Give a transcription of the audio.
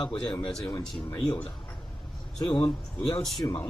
国家有没有这些问题？没有的。所以我们不要去盲。